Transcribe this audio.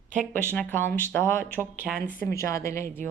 Tek başına kalmış, daha çok kendisi mücadele ediyor.